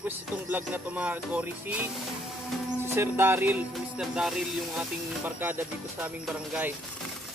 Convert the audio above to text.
Request itong vlog na to mga kagori, si Sir Daryl, Mr. Daryl, yung ating barkada dito sa aming barangay.